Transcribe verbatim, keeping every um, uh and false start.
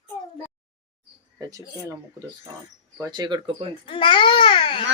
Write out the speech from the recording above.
చిక్కు ఇలా ముక్కు తుడుచుకోవాలి. పో, చేయి కడుక్కోపో.